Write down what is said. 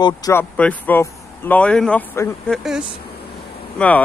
Jabby for flying, I think it is. No,